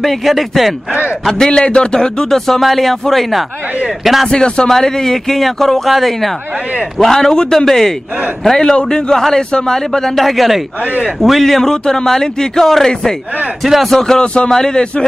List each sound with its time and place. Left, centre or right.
0.0 s speech: centre
1.4 s a man's voice: left; by 4.3 s centre
4.3 s a man's voice: left
4.7 s speech: centre
7.0 s a man's voice: centre
10.1 s a man's voice: centre
13.7 s speech: centre
13.9 s a man's voice: centre
14.2 s a man's voice: left